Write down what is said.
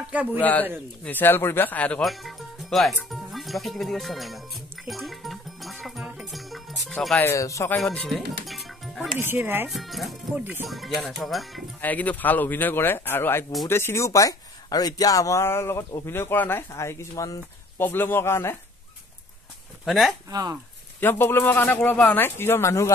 পুৰা নেচাৰেল পৰিৱেশ আয়াটো ঘৰত। হয়, কিবা খেতি বাতি কৰিছা নাই? খেতি চৰকাৰে ঘৰত দিছে নে? ক'ত দিছে ভাই, ক'ত দিছে? দিয়া নাই চৰকাৰ। আয়ে কিন্তু ভাল অভিনয় কৰে আৰু আইক বহুতে চিনিও পায়। আৰু এতিয়া আমাৰ লগত অভিনয় কৰা নাই আই কিছুমান প্ৰব্লেমৰ কাৰণে, হয় নাই? কিছুমান প্ৰব্লেমৰ কাৰণে কৰিব পৰা নাই, কিছুমান মানুহৰ।